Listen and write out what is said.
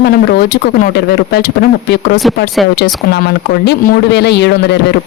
మనం రోజుకు ఒక 120 రూపాయలు చొప్పున 31 రోజుల పాటు సేవ్ చేసుకున్నాం అనుకోండి, 3720.